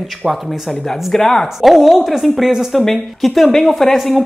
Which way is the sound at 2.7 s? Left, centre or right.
Centre.